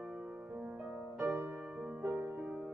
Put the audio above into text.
(no speech)